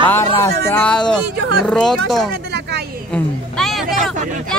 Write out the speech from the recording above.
Arrastrado, roto. De la calle. Vaya, pero ya.